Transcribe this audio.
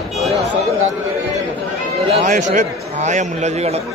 हाँ ये शोएब, हाँ ये मुल्ला जी का।